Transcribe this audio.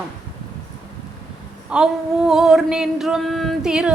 அவ்வூர் நின்றும்.